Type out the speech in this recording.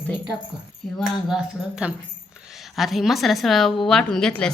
हे टाक हे वांग असं. थांब, आता हे मसाला सगळा वाटून घेतलाय.